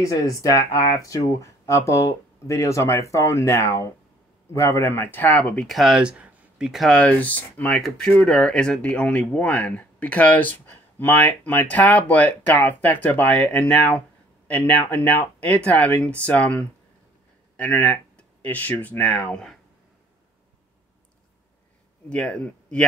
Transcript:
Is that I have to upload videos on my phone now rather than my tablet because my computer isn't the only one, because my tablet got affected by it, and now it's having some internet issues now. Yeah.